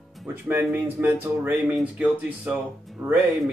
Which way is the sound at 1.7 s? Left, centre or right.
Right.